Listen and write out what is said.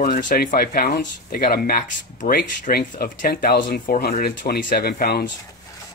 475 pounds. They got a max break strength of 10,427 pounds.